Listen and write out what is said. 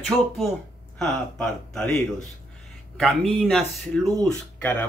Chopo, Apartaderos, Caminas, Luz, Carabobo.